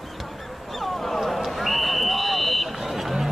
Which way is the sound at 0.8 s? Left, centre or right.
Centre.